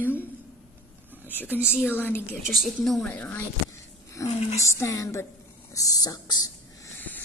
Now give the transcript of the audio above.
As you can see a landing gear, just ignore it, alright? I understand, but it sucks.